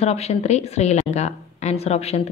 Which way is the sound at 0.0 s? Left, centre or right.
Left.